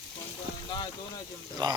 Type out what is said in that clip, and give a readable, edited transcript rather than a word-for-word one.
नाही, दोन आहे.